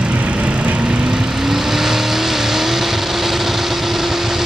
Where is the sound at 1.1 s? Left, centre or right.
Centre.